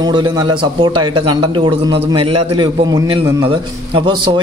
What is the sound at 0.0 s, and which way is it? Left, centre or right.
A man's voice, centre.